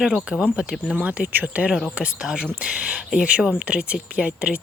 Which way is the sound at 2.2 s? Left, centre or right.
Centre.